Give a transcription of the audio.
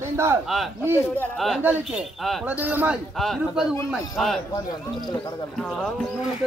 நீ எங்களுக்கு குலதெய்வமாய் இருப்பது உண்மை.